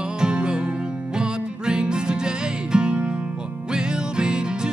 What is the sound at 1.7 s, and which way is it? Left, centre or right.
Music, centre.